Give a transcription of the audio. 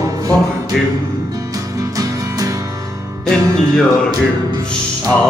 For doon. In your hoose.